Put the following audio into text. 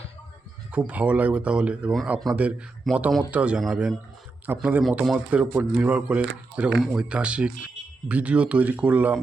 খুব ভালো লাগবে তাহলে। এবং আপনাদের মতামতটাও জানাবেন। আপনাদের মতামতের উপর নির্ভর করে এরকম ঐতিহাসিক ভিডিও তৈরি করলাম।